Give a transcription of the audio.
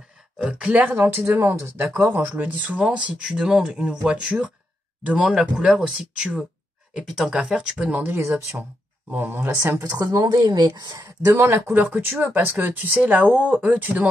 Clair dans tes demandes, d'accord? Je le dis souvent, si tu demandes une voiture, demande la couleur aussi que tu veux. Et puis tant qu'à faire, tu peux demander les options. Bon, là c'est un peu trop demandé, mais demande la couleur que tu veux, parce que tu sais, là-haut, eux, tu demandes